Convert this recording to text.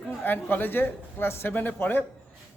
And কলেজে class 7-এ পড়ে।